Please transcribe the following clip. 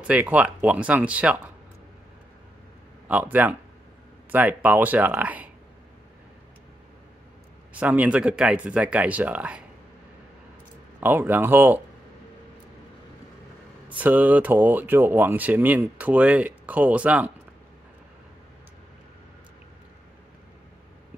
这一块往上翘，好，这样再包下来，上面这个盖子再盖下来，好，然后车头就往前面推，扣上。